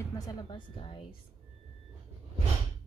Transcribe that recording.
Na sa labas, guys.